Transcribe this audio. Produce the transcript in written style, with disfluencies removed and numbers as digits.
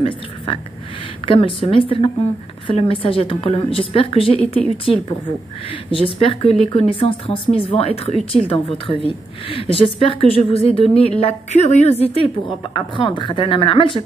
Semestre في ال fac، نكمل semestre نقوم في لهم ميساجات نقول لهم: j'espère que j'ai été utile pour vous, j'espère que les connaissances transmises vont être utiles dans votre vie, j'espère que je vous ai donné la curiosité pour apprendre، خاطر أنا ما نعملش.